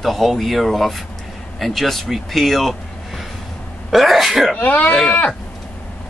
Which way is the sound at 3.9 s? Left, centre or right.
Centre.